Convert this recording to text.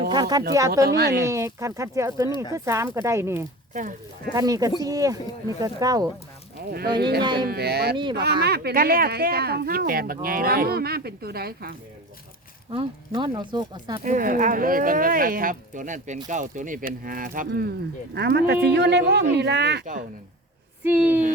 คันสิเอาตัวนี้นี่คันสิเอาตัวนี้คือสามก็ได้นี่ ค่ะ คันนี้ก็สี่นี่ก็เก้า ตัวใหญ่ๆบ่มีบ่ค่ะ ก็แล้วแต่ของเฮา อีแปดบักใหญ่เลย มาเป็นตัวใดค่ะ เอ้านอนเอาโซกเอาซับ เออเอาเลย ครับ ตัวนั้นเป็นเก้าตัวนี้เป็นหาครับ อืมเอามันก็สิอยู่ในวงนี่ล่ะ เก้านั่น สี่